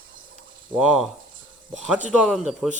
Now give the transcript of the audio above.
와, 뭐 하지도 않았는데 벌써.